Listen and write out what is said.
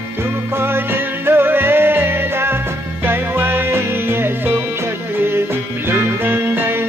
သူမခေါ်ခြင်းလို့ပဲလား တိုင်းဝိုင်းရဲ့ဆုံးဖြတ်တွေ မလွန်နိုင်။